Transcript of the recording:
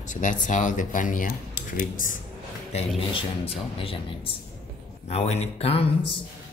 So that's how the vernier reads dimensions or measurements. Now when it comes